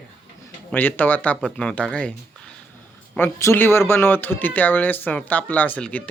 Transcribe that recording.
म्हणजे तवा तापत नव्हता काय? मग चुलीवर बनवत होती त्यावेळेस तापला असेल की.